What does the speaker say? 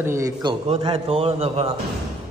这里狗狗太多了的话。